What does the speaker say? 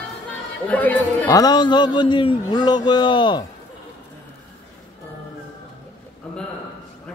아나운서분님 불러고요. 아마.